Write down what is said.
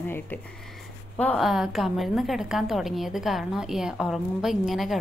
അപ്പോൾ കമിഴ്ന്ന് കിടക്കാൻ തുടങ്ങിയത് കാരണം ഉറങ്ങുമ്പോൾ ഇങ്ങനെ.